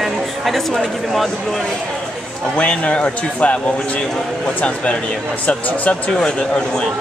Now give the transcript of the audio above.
And I just want to give him all the glory. A win or two flat, what sounds better to you? Or sub two or the win?